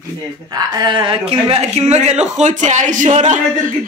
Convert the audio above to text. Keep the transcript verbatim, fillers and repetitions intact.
آه، كما كما قالوا خوتي عايشوره.